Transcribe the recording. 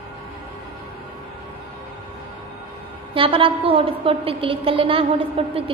यहाँ पर आपको हॉटस्पॉट पे क्लिक कर लेना है। हॉटस्पॉट पे।